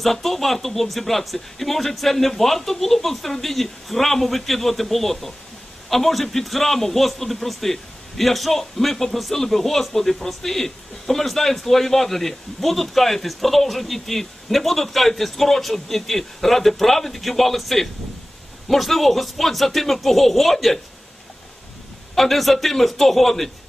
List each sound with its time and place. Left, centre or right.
0.0 s a man's voice: centre
22.1 s a man's voice: centre